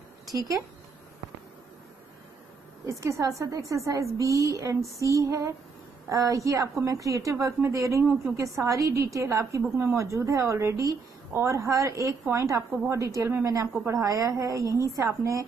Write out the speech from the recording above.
ठीक है। इसके साथ साथ exercise B and सी है, ये आपको मैं क्रिएटिव वर्क में दे रही हूँ क्योंकि सारी डिटेल आपकी बुक में मौजूद है ऑलरेडी और हर एक पॉइंट आपको बहुत डिटेल में मैंने आपको पढ़ाया है। यहीं से आपने।